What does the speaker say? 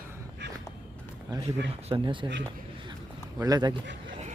ಆಗಲಿ ಬಿಡು, ಸನ್ಯಾಸಿ ಆಗಲಿ, ಒಳ್ಳೇದಾಗಲಿ.